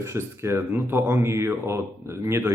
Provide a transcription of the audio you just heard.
Wszystkie, no to oni nie dość,